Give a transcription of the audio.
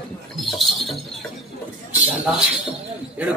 எனக்கு.